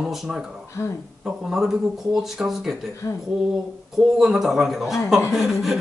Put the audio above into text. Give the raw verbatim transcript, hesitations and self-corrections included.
応しないから、はい。だからこうなるべくこう近づけて、はい。こうこうなったらあかんけど、はい。